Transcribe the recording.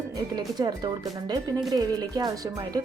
ഇതിലേക്ക് ചേർത്ത് കൊടുക്കുന്നുണ്ട്. പിന്നെ ഗ്രേവിയിലേക്ക് ആവശ്യമായിട്ട്